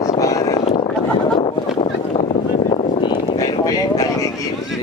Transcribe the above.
इस बार पैरों पे डाली गई गेंद थी।